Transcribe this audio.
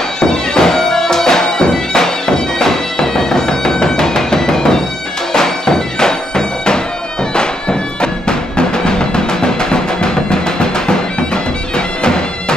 (no speech)